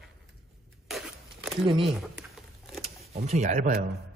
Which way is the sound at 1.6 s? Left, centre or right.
Centre.